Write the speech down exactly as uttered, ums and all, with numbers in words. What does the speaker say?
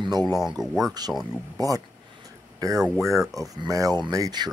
No longer works on you, but they're aware of male nature.